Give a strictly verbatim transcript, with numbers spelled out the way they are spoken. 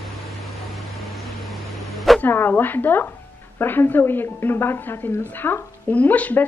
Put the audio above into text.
الساعة واحدة، فراح نسوي هيك انه بعد ساعتين نصحى، ومش بس.